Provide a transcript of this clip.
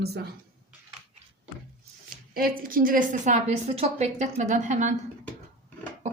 Evet, ikinci deste sahipleri, sizi çok bekletmeden hemen.